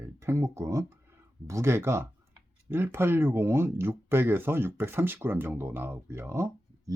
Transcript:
팩묶음 무게가 1860은 600에서 630g 정도 나오고요.